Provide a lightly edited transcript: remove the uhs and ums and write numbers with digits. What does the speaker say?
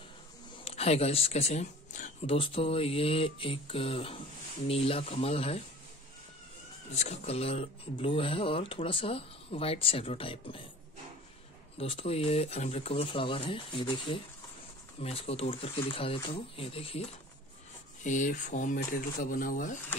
Hi guys, कैसे हैं दोस्तों। ये एक नीला कमल है जिसका कलर ब्लू है और थोड़ा सा white shadow type में है। दोस्तों ये अनब्रेकेबल फ्लावर है। ये देखिए, मैं इसको तोड़ करके दिखा देता हूँ। ये देखिए, ये फोम मटेरियल का बना हुआ है।